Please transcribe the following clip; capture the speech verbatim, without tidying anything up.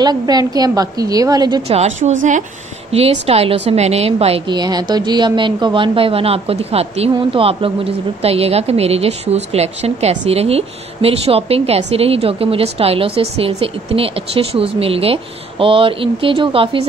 अलग ब्रांड के हैं। बाकी ये वाले जो चार शूज़ हैं ये स्टाइलो से मैंने बाय किए हैं। तो जी अब मैं इनको one by one आपको दिखाती हूँ, तो आप लोग मुझे ज़रूर बताइएगा कि मेरी ये शूज़ कलेक्शन कैसी रही, मेरी शॉपिंग कैसी रही, जो कि मुझे स्टाइलो से सेल से इतने अच्छे शूज़ मिल गए। और इनके जो काफ़ी।